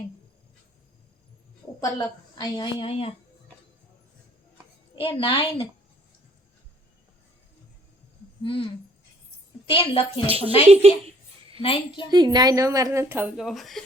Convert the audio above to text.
ઉપર લખ, અહીંયા, અહીંયા, અહીંયા. એ 9. 10 લખી નાખ્યો. 9 ક્યાં? 9 ક્યાં? 9 અમારે નથી આવતો.